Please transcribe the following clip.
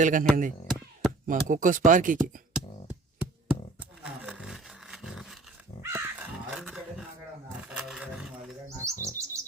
కంటే మా కుక్క స్పార్కీకి.